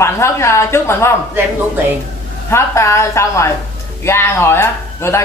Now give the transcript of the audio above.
Hết trước mình phải không, đem đủ tiền hết xong rồi ra ngồi á, người ta.